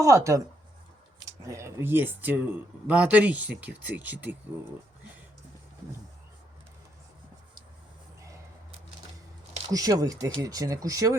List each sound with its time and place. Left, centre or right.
0.0 s speech: centre
1.5 s speech: centre
9.7 s speech: centre